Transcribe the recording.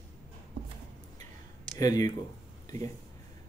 Here you go, ठीक है।